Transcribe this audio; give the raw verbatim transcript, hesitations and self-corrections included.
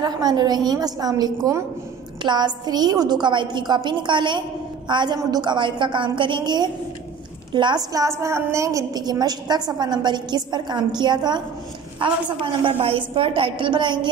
रहमानिर्रहीम। अस्सलाम वालेकुम। Class three Urdu कवायद की कॉपी निकालें। आज हम उर्दू कवायद का काम करेंगे। लास्ट क्लास में हमने गिनती की मश्क तक सफ़ा नंबर इक्कीस पर काम किया था। अब हम सफ़ा नंबर बाईस पर टाइटल बनाएंगे।